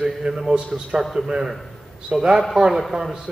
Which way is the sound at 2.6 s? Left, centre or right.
Centre.